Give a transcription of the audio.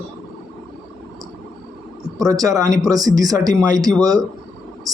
प्रचार आणि प्रसिद्धीसाठी माहिती व.